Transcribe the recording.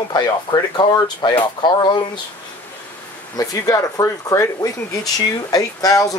Pay off credit cards, pay off car loans. I mean, if you've got approved credit, we can get you $8,000.